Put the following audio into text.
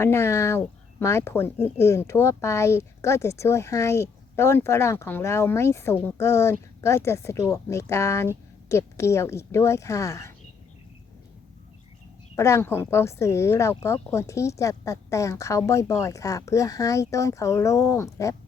มะนาว ไม้ผลอื่นๆทั่วไปก็จะช่วยให้ต้นฝรั่งของเราไม่สูงเกิน ก็จะสะดวกในการเก็บเกี่ยวอีกด้วยค่ะ ฝรั่งของเปาสือเราก็ควรที่จะตัดแต่งเขาบ่อยๆค่ะ เพื่อให้ต้นเขาโล่งและ